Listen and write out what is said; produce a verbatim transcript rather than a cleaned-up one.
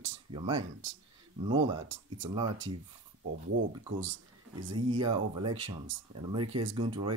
Your mind. Know that it's a narrative of war because it's a year of elections and America is going to.